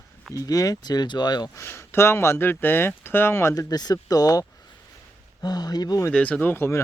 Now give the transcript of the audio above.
이게 제일 좋아요. 토양 만들 때 습도, 이 부분에 대해서도 고민을.